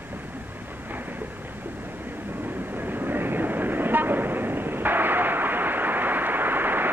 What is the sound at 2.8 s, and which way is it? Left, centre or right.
Vehicle, right.